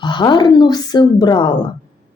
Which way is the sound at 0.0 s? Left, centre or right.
Centre.